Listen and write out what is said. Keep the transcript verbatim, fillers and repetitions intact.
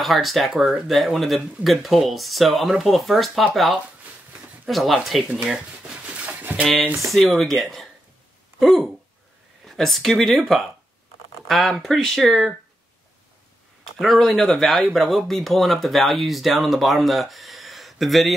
Hardstack were the, one of the good pulls. So I'm gonna pull the first pop out. There's a lot of tape in here. And see what we get. Ooh, a Scooby-Doo pop. I'm pretty sure, I don't really know the value, but I will be pulling up the values down on the bottom of the, the video.